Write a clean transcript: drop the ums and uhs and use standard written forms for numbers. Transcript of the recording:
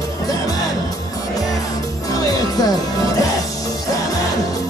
Te mer! Na még egyszer! Te! Te mer!